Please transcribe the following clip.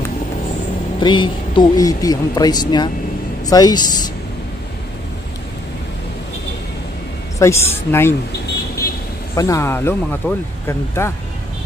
3,280 ang price niya. Size 9. Panalo mga tol. Ganda.